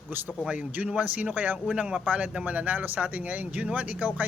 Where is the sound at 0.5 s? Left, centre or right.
Right.